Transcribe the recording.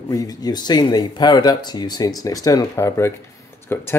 You've seen the power adapter, you've seen it's an external power brick. It's got 10